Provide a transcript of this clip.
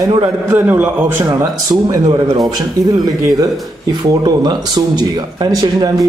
അതിനോട് അടുത്ത് തന്നെയുള്ള ഓപ്ഷനാണ് സൂം എന്ന് പറയുന്ന ഒരു ഓപ്ഷൻ. ഇതിൽ ക്ലിക്ക് ചെയ്ത് ഈ ഫോട്ടോ ഒന്ന് സൂം ചെയ്യുക. അതിനുശേഷം ഞാൻ